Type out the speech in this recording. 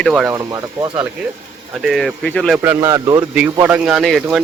వాడామన్నమాట కోసాలకి. అంటే ఫ్యూచర్లో ఎప్పుడన్నా డోర్ దిగిపోవడం కానీ ఎటువంటి.